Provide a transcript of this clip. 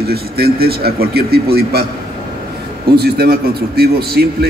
Y resistentes a cualquier tipo de impacto. Un sistema constructivo simple.